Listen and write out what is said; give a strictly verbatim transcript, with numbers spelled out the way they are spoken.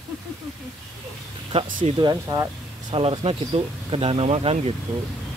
Kak si itu kan sa saleresna gitu kedahna mah kan gitu.